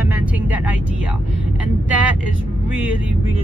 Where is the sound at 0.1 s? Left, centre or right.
Centre.